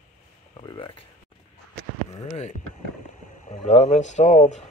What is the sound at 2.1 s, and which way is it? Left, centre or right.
Speech, left.